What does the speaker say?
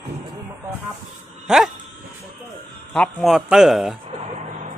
อันนี้มอเตอร์ hub ฮะ hub มอเตอร์